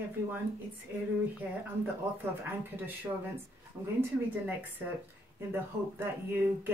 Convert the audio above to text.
Everyone, it's Eruh here. I'm the author of Anchored Assurance. I'm going to read an excerpt in the hope that you